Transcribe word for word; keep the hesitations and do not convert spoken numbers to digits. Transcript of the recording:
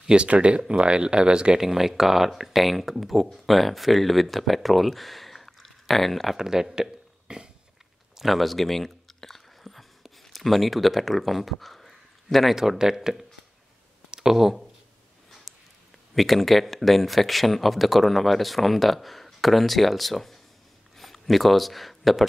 Yesterday, while I was getting my car tank book uh, filled with the petrol, and after that I was giving money to the petrol pump. Then I thought that, oh, we can get the infection of the coronavirus from the currency also, because the